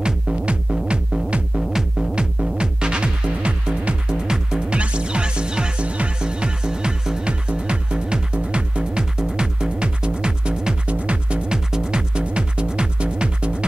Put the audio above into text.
(no speech)